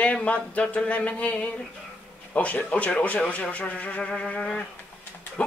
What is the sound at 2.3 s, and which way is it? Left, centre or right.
Speech, centre.